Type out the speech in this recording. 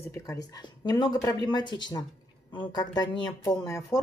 Запекались. Немного проблематично, когда не полная форма.